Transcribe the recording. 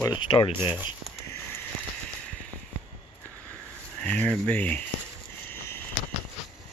What it started as. Here it be.